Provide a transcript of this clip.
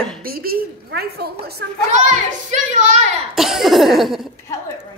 BB rifle or something? Guys, shut your eye out. Pellet rifle.